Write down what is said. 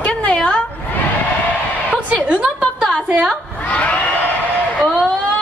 있겠네요. 혹시 응원법도 아세요? 오.